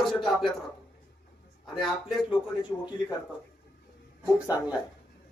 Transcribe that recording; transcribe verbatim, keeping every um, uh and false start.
वर्ष तो आपल्यात राहतो आणि आपलेच लोक त्याची वकिली करतात. खूप चांगला आहे.